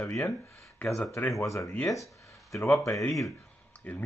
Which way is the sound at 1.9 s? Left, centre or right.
Left.